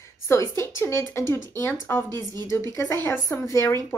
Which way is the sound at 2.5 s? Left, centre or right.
Left.